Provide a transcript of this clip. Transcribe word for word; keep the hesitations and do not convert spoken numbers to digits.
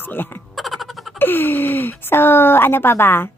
Sila. So, ano pa ba?